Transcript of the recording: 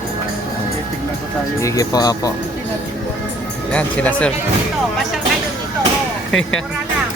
Sige, tignan ko tayo. Sige po, opo. Yan, sila sir. Dito, pasyal kayo dito. Oh. Mura lang.